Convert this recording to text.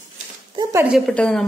ഇത് പരിചയപ്പെട്ടത്.